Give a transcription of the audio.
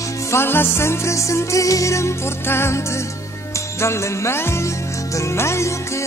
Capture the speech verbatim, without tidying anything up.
Falla sempre sentire importante, dalle meglio del meglio che